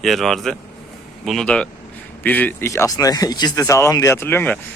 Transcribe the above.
Yer vardı. Bunu da bir aslında ikisi de sağlam diye hatırlıyorum ya.